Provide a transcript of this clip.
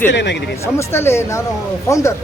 ಏನಾಗಿದ್ದೀರಿ? ಸಂಸ್ಥೆಯಲ್ಲಿ ನಾನು ಫೌಂಡರ್.